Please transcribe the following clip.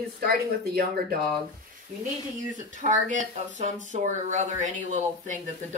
Starting with the younger dog, you need to use a target of some sort or other, any little thing that the